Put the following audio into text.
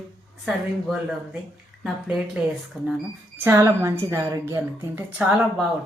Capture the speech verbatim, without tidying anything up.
Serving బౌల్లో ఉంది, నా ప్లేట్లో వేసుకున్నాను. చాలా మంచిది ఆరోగ్యానికి, తింటే చాలా బాగుంటుంది.